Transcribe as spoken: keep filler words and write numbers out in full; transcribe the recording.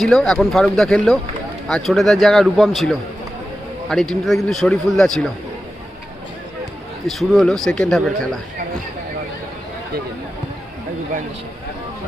ছিল, এখন ফারুকদা খেললো, আর ছোটদার জায়গায় রূপম ছিল, আর এই টিমটাতে কিন্তু শরীফুলদা ছিল। শুরু হলো সেকেন্ড হাফের খেলা।